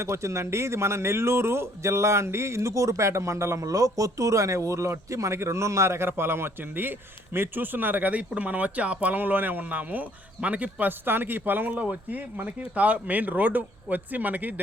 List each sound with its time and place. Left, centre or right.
0.0 s speech: right